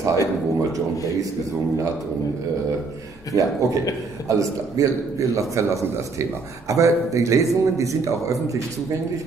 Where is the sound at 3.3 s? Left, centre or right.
Right.